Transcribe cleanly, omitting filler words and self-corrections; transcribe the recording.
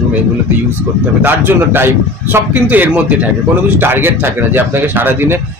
এগুলোতে ইউজ করতে হবে, তার জন্য টাইম, সব কিন্তু এর মধ্যে থাকে। কোনো কিছু টার্গেট থাকে না যে আপনাকে সারাদিনে।